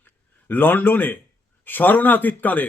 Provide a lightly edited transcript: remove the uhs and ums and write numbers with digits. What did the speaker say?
লন্ডনে স্মরণাতীতকালে।